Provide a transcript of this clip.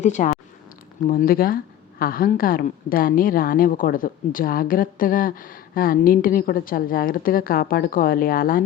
ఇది చాలా ముందుగా అహంకారం దాన్ని రానివ్వకూడదు. జాగ్రత్తగా అన్నింటినీ కూడా చాలా జాగ్రత్తగా కాపాడుకోవాలి. అలానే.